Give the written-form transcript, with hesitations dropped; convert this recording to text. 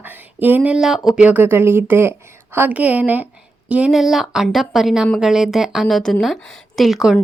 ಏನೆಲ್ಲ ಉಪಯೋಗಗಳಿದೆ, ಹಾಗೆಯೇ ಏನೆಲ್ಲ ಅಡ್ಡ ಪರಿಣಾಮಗಳಿದೆ ಅನ್ನೋದನ್ನು ತಿಳ್ಕೊಂಡು.